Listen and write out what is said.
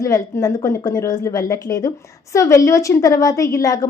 వెళ్తున్నాను, కొన్ని కొన్ని రోజులు వెళ్ళట్లేదు. సో వెళ్ళి వచ్చిన తర్వాత ఇలాగ.